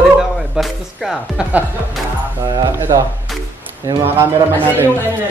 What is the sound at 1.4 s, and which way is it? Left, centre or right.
Speech, centre.